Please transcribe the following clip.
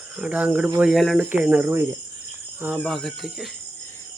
അവിടെ അങ്ങോട്ട് പോയാലാണ് കിണർ വരിക ആ ഭാഗത്തേക്ക്.